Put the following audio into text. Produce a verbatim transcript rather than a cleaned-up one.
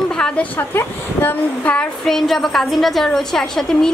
ভাইয়াদের সাথে ভাইয়ার ফ্রেন্ডরা বা কাজিনরা যারা রয়েছে একসাথে মিলে।